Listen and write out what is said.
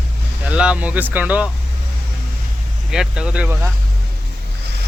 ಎಲ್ಲ ಮುಗಿಸ್ಕೊಂಡು ಗೇಟ್ ತೆಗೆದ್ರು ಇವಾಗ.